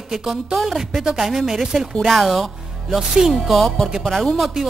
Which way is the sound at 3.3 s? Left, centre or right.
Centre.